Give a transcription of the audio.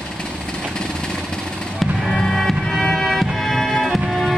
(no speech)